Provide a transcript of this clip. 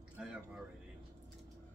I am already.